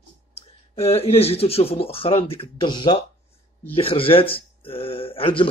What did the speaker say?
إلى جيتو تشوفوا مؤخرا ديك الضجة اللي خرجات عند.